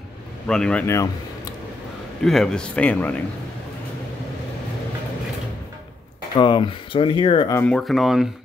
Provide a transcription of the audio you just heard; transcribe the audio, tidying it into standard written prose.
Running right now. I do have this fan running. So in here, I'm working on